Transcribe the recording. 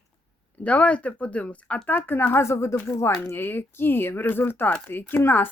Давайте подивимось. Атаки на газовидобування. Які результати, які наслідки?